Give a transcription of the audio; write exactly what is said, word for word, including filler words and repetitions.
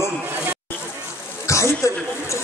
काहीतरी.